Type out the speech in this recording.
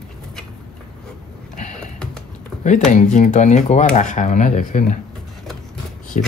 เฮ้ยแต่จริงๆตัวนี้กูว่าราคามันน่าจะขึ้นนะ คิด